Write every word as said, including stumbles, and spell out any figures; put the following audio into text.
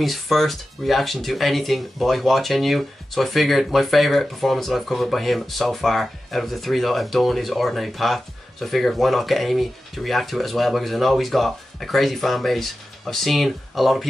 His first reaction to anything by Hua Chenyu, so I figured my favourite performance that I've covered by him so far out of the three that I've done is Ordinary Path. So I figured why not get Amy to react to it as well, because I know he's got a crazy fan base. I've seen a lot of people.